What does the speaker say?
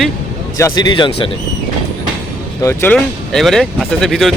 জসিডি জাংশনে। তো চলুন এবারে আস্তে আস্তে ভিতর।